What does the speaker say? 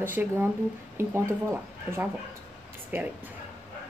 Chegando enquanto eu vou lá. Eu já volto. Espera aí.